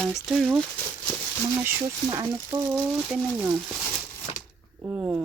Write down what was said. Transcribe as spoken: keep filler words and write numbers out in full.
Monster, oh. Mga shoes na ano to, oh. Tingnan nyo. Oh.